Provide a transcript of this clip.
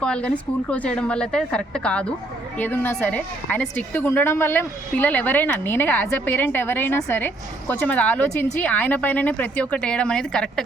కానీ school close చేయడం వల్ల అయితే కరెక్ట్ కాదు. ఏదున్నా సరే ఆయన స్ట్రిక్ట్గా ఉండడం వల్లే పిల్లలు ఎవరైనా, నేనే as a parent ఎవరైనా సరే కొంచెం అది ఆలోచించి ఆయన పైననే ప్రతి ఒక్కటి వేయడం అనేది కరెక్ట్.